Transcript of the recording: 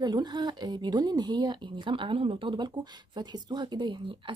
لونها بيدل ان هي يعني غامقه عنهم لو تاخدوا بالكم، فتحسوها كده يعني.